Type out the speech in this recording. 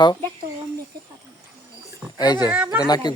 এই যে এটা নাকি।